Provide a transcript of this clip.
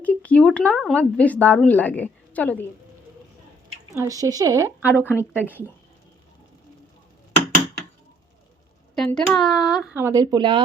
কি কিউট না, আমার বেশ দারুণ লাগে। চলো দিয়ে, আর শেষে আরও খানিকটা ঘি। টানটানা আমাদের পোলাও।